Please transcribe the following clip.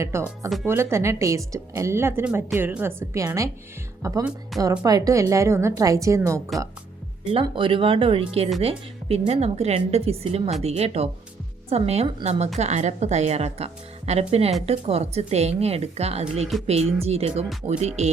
കേട്ടോ. അതുപോലെ തന്നെ ടേസ്റ്റും എല്ലാത്തിനും പറ്റിയ ഒരു റെസിപ്പിയാണ്. അപ്പം ഉറപ്പായിട്ടും എല്ലാവരും ഒന്ന് ട്രൈ ചെയ്ത് നോക്കുക. വെള്ളം ഒരുപാട് ഒഴിക്കരുത്. പിന്നെ നമുക്ക് 2 ഫിസിലും മതി കേട്ടോ. സമയം നമുക്ക് അരപ്പ് തയ്യാറാക്കാം. അരപ്പിനായിട്ട് കുറച്ച് തേങ്ങ എടുക്കുക. അതിലേക്ക് പെരിഞ്ചീരകം, ഒരു